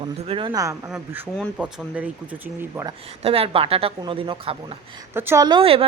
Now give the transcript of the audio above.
গন্ধ বেরোয় না, আমার ভীষণ পছন্দের এই কুচো চিংড়ির বড়া। তবে আর বাটাটা কোনোদিনও খাবো না। তো চলো এবার।